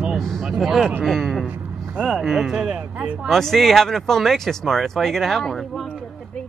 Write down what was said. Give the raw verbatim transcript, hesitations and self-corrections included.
Home, my smartphone. Mm. All right, let's head out, kid. Well, see, having a phone makes you smart. That's why you gotta have one. He wants it to be.